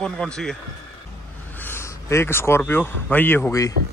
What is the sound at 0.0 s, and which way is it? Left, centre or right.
Speech, centre.